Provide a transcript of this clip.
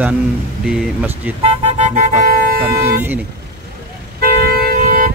Di Masjid Miqat Tan'im ini.